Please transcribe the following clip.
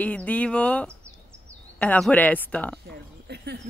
Il divo è la foresta.